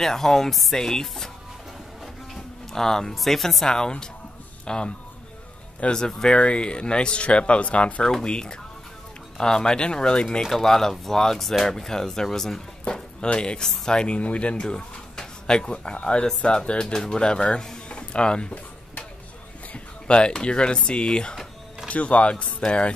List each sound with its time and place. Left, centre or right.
0.0 s speech: centre
2.3 s a sound: centre
3.2 s speech: centre
3.6 s speech: centre
5.9 s speech: centre
8.1 s speech: centre
10.4 s speech: centre
12.8 s speech: left
14.6 s speech: centre
17.8 s a sound: left
19.7 s speech: left
21.8 s speech: left